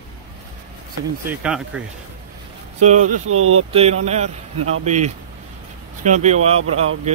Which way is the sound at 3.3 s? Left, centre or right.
Right.